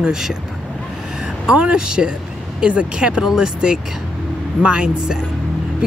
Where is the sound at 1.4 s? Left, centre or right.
Centre.